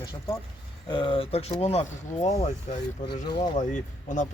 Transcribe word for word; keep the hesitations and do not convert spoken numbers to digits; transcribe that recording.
Звісно, так. Е, так що вона піклувалася і переживала, і вона.